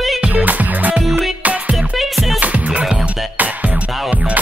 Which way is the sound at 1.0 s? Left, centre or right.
Centre.